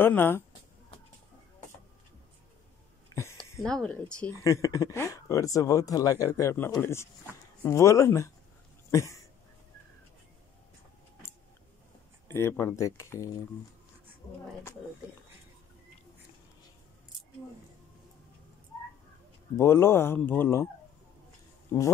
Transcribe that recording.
ना। ना बोलै छी। और से बहुत हल्ला करते अपना बोले छी। बोलो ना। ये पर देखे। मोबाइल पर देख। बोलो, आप बोलो।